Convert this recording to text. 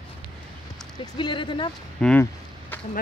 Pics भी ले रहे थे ना आप?